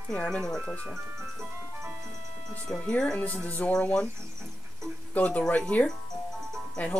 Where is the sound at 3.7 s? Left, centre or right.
Centre.